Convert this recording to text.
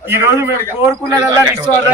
ఈ రోజు మేము కోరుకున్నదల్లా నిస్వార్థ.